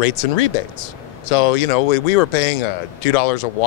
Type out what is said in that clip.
Rates and rebates. So, you know, we were paying $2 a watt.